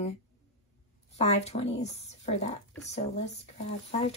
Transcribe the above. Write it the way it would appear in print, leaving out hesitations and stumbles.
5 20s for that. So let's grab 5.